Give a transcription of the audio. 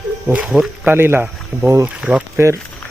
ও হত্যালীলা এবং রক্তের।